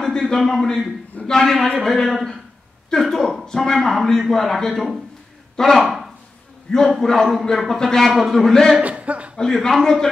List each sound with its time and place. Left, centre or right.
0.0 s a man's voice: centre
8.8 s a sound: right
9.4 s a man's voice: centre